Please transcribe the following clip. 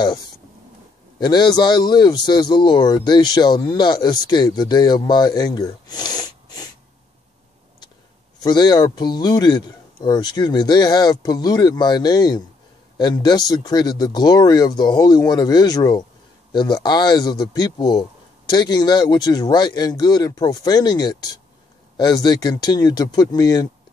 And as I live, says the Lord, they shall not escape the day of my anger. For they are polluted, or excuse me, they have polluted my name and desecrated the glory of the Holy One of Israel in the eyes of the people, taking that which is right and good and profaning it, as they continue to put me in.